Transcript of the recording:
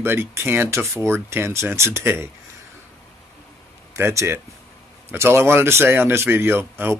Anybody can't afford 10 cents a day. That's it. That's all I wanted to say on this video. I hope